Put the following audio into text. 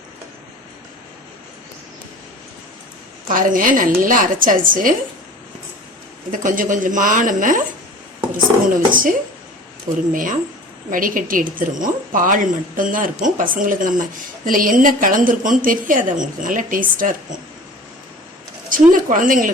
பாருங்க, நல்லா அரைச்சாச்சு. இதை கொஞ்சம் கொஞ்சமாக நம்ம ஒரு ஸ்பூனை வச்சு பொறுமையாக வடிகட்டி எடுத்துருவோம். பால் மட்டும்தான் இருக்கும். பசங்களுக்கு நம்ம இதில் என்ன கலந்துருக்கோம்னு தெரியாது, அவங்களுக்கு நல்லா டேஸ்ட்டாக இருக்கும். சின்ன குழந்தைங்களுக்கு.